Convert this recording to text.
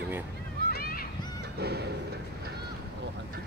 Mío.